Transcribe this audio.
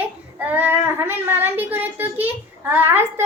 हमेन मालम भी कोनी तो की आज।